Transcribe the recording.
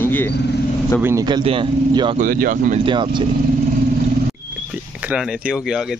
तो अभी निकलते हैं, जाके उधर जाके मिलते हैं आपसे। खराने से हो गया आगे।